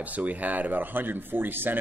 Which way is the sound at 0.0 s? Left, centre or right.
Right.